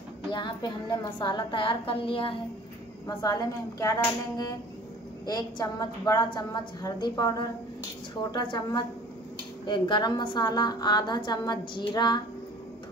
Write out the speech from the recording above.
यहाँ पे हमने मसाला तैयार कर लिया है। मसाले में हम क्या डालेंगे, 1 चम्मच बड़ा चम्मच हल्दी पाउडर, छोटा चम्मच गरम मसाला, आधा चम्मच जीरा।